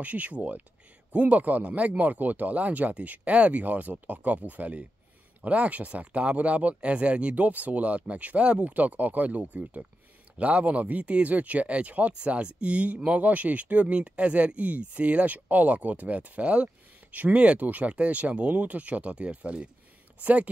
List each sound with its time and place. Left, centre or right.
0.0 s speech: right